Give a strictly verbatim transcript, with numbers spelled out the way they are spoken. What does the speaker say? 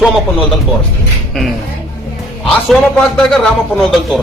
ಸೋಮಪ್ಪನ ಹೊಲದಲ್ಲಿ ತೋರಿಸ್ತಾರೆ. ಹ್ಮ್. ಆ ಸೋಮಪ್ಪ ಹಾಕಿದಾಗ ರಾಮಪ್ಪನ ಹೊಲದಲ್ಲಿ ತೋರಿಸ್ತಾರೆ.